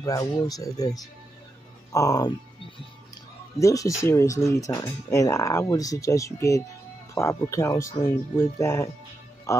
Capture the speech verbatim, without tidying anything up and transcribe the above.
But I will say this. Um, there's a serious lead time, and I would suggest you get proper counseling with that.